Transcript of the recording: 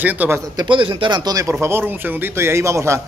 ¿Te puedes sentar, Antonio, por favor, un segundito y ahí vamos a